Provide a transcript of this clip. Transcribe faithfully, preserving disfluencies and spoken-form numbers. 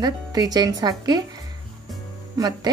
Three chains ಹಾಕಿ ಮತ್ತೆ.